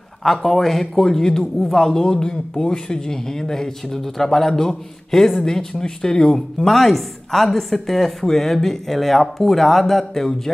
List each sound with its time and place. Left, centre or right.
0.2 s speech: centre
2.0 s a woman's voice: centre